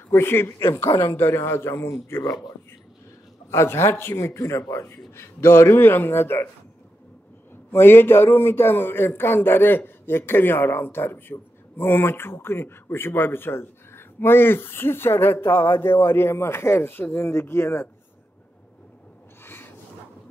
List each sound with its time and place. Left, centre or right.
0.1 s a man's voice: left
3.4 s a man's voice: left
4.8 s a man's voice: left
7.7 s a man's voice: left
19.4 s rub: left